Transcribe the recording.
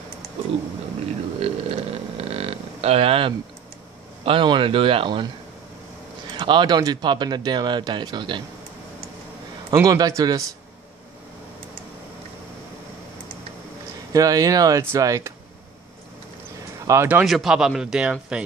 Ooh, I don't want to do that one. Oh, don't just pop in the damn dinosaur game. I'm going back to this. Yeah, you know, it's like, oh, don't you pop up in the damn thing.